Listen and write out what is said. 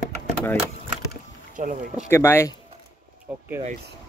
Bye. चलो भाई। Okay bye. Okay guys.